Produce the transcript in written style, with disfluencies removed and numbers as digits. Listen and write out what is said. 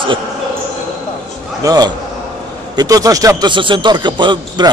Da. Pe toți așteaptă să se întoarcă pe dreapta.